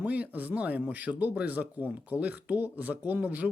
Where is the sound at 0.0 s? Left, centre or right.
Right.